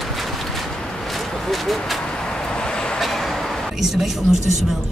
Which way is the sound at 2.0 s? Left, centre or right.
Centre.